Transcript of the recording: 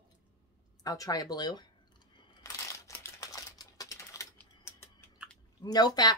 I'll try a blue. No fat.